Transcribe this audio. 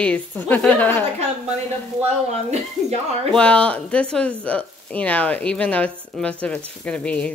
Jeez. Well, we don't have that kind of money to blow on yarn. Well, this was, you know, even though it's most of it's going to be